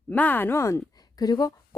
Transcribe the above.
10,000원. 그리고.